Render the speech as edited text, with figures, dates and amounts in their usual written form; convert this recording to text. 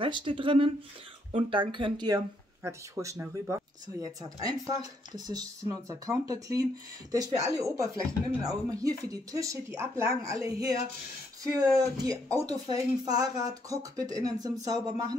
Reste drinnen. Und dann könnt ihr, warte, ich hole schnell rüber. So, jetzt hat einfach, das sind unser Counter Clean. Der ist für alle Oberflächen, nimmt auch immer hier für die Tische, die Ablagen alle her, für die Autofelgen, Fahrrad, Cockpit innen zum sauber machen.